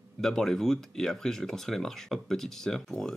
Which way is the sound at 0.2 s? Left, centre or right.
Centre.